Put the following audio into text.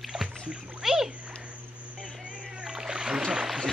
Eee.